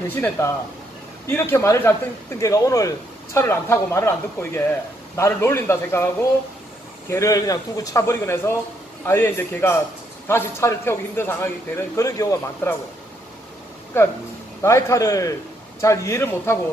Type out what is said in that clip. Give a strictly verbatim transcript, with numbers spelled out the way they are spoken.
배신했다. 이렇게 말을 잘 듣던 개가 오늘 차를 안 타고 말을 안 듣고 이게 나를 놀린다 생각하고 개를 그냥 두고 차 버리고 나서 아예 이제 개가 다시 차를 태우기 힘든 상황이 되는 그런 경우가 많더라고요. 그러니까 라이카를 잘 이해를 못하고.